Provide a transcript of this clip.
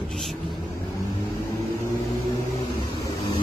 Que tu subis.